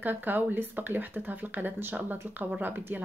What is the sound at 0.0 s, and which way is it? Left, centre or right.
Speech, right.